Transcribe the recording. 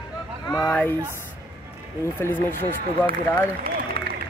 Mas infelizmente a gente pegou a virada.